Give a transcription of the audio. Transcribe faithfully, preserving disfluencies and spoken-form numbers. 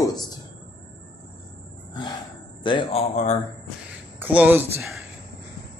Closed. They are closed.